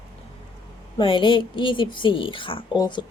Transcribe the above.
หมายเลข24ค่ะ องค์สุด